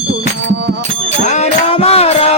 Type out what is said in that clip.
Rama.